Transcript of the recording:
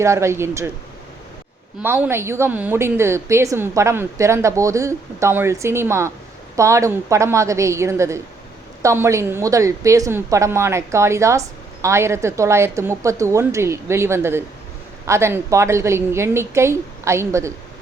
என்று. மௌன யுகம் முடிந்து பேசும் படம் பிறந்தபோது தமிழ் சினிமா பாடும் படமாகவே இருந்தது. தமிழின் முதல் பேசும் படமான காளிதாஸ் 1931இல் வெளிவந்தது. அதன் பாடல்களின் எண்ணிக்கை 50.